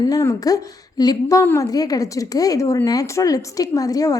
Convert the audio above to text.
நமக்கு lip balm மாதிரியே கிடச்சிருக்கு. இது ஒரு நேச்சுரல் லிப்ஸ்டிக் மாதிரியே.